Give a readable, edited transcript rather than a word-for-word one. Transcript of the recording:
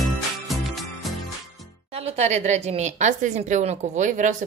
Salutare, dragii mei! Astăzi împreună cu voi vreau să